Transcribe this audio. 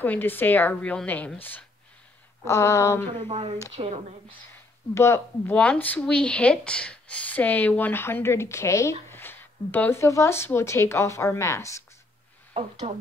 Going to say our real names. We're gonna call each other by our channel names. But once we hit, say, 100K, both of us will take off our masks. Oh, don't.